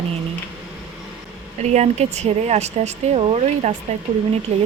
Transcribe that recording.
নিয়ে নিই। রিয়ানকে ছেড়ে আসতে আসতে ওর ওই রাস্তায় 20 মিনিট লেগে।